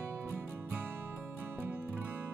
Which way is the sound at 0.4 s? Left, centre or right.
Right.